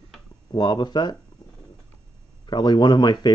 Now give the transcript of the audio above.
Wobbuffet. Probably one of my favorite.